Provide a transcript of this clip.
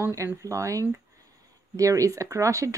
And flowing. There is a crochet.